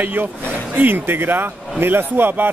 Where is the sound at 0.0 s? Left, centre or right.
Right.